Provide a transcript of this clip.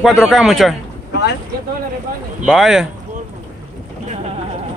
4K, muchachos. Vaya.